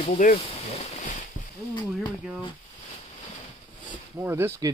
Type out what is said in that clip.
People do. Yep. Ooh, here we go. More of this good.